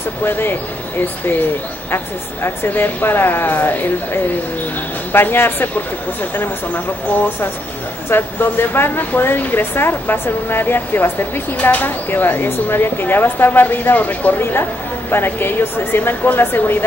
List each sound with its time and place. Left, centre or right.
0.2 s speech: left
2.4 s speech: left
14.4 s speech: left